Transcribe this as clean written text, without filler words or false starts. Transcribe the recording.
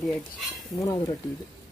ஆயிடுச்சு. மூணாவது ரொட்டி இது.